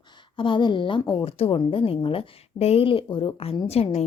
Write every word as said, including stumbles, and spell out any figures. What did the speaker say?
അപ്പോൾ അതെല്ലാം ഓർത്തുകൊണ്ട് നിങ്ങൾ ഡെയിലി ഒരു അഞ്ചെണ്ണം.